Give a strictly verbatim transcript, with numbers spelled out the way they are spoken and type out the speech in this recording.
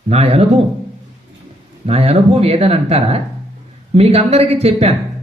నా అనుభవం నా అనుభవం ఏదని అంటారా? మీకు అందరికీ చెప్పాను.